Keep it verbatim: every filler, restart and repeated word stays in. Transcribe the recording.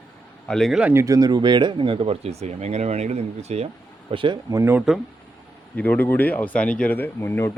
അല്ലെങ്കിൽ അഞ്ഞൂറ്റിയൊന്ന് രൂപയുടെ നിങ്ങൾക്ക് പർച്ചേസ് ചെയ്യാം. എങ്ങനെ വേണമെങ്കിലും നിങ്ങൾക്ക് ചെയ്യാം. പക്ഷേ മുന്നോട്ടും ഇതോടുകൂടി അവസാനിക്കരുത്, മുന്നോട്ടും.